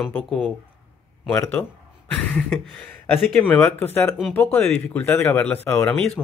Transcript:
Un poco muerto. Así que me va a costar un poco de dificultad grabarlas ahora mismo.